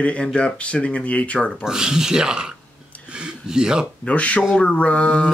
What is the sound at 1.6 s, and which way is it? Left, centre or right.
Speech, centre.